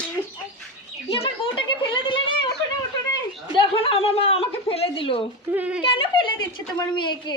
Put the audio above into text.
আমার বউটাকে ফেলে দিলে রে, ওঠো রে, ওঠো রে। দেখো না, আমার মা আমাকে ফেলে দিল। কেন ফেলে দিচ্ছে তোমার মেয়েকে?